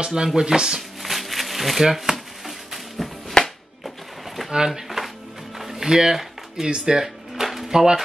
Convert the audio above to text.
Languages. Okay, and here is the power.